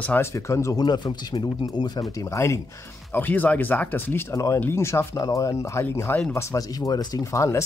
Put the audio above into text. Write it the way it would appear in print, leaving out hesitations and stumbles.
Das heißt, wir können so 150 Minuten ungefähr mit dem reinigen. Auch hier sei gesagt, das liegt an euren Liegenschaften, an euren heiligen Hallen, was weiß ich, wo ihr das Ding fahren lässt.